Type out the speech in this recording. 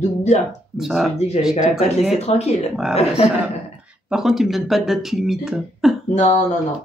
Doute bien. Je me suis dit que j'allais quand même pas te laisser tranquille. Ouais, ça. Par contre, tu me donnes pas de date limite. Non, non, non.